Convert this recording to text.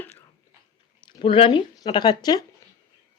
ফুলরানি আটা খাচ্ছে।